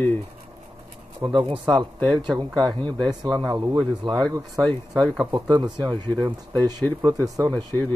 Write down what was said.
Quando algum satélite, algum carrinho desce lá na lua, eles largam que sai, sabe, capotando assim, ó, girando. Tá cheio de proteção, né? Cheio de.